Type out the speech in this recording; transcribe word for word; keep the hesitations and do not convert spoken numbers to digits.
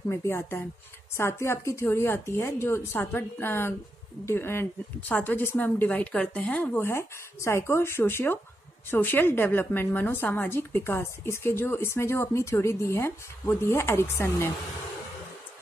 में भी आता है। सातवीं आपकी थ्योरी आती है, जो सातवां सातवां जिसमें हम डिवाइड करते हैं वो है psycho socio social development, मनोसामाजिक विकास। इसके जो इसमें जो अपनी थ्योरी दी है वो दी है एरिक्सन ने।